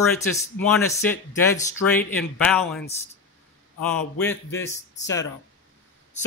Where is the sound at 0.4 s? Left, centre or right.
Centre.